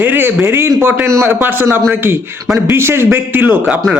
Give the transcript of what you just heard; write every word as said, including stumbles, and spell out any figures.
Very very important person আপনার কি, মানে বিশেষ ব্যক্তি লোক আপনারা।